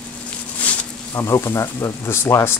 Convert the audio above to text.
I'm hoping that this last